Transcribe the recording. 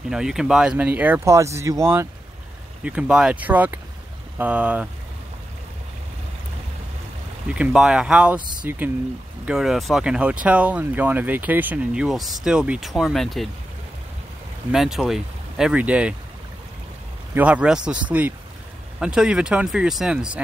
You know, you can buy as many AirPods as you want. You can buy a truck. You can buy a house. You can go to a fucking hotel and go on a vacation, and you will still be tormented mentally every day. You'll have restless sleep until you've atoned for your sins.